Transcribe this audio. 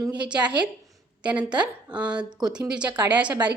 घ्यायच्या आहेत. त्यानंतर कोथिंबीरच्या काड्या अशा बारीक.